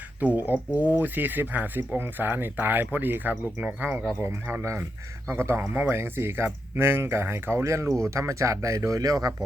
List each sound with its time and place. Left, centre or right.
0.3 s speech: right
4.2 s speech: right